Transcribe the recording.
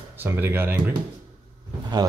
Somebody got angry.